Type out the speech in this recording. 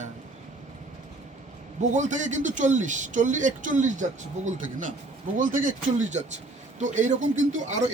বগল থেকে কিন্তু 40, 40, 41 যাচ্ছে বগল থেকে, না বগল থেকে 41 যাচ্ছে। তো এইরকম কিন্তু আরও।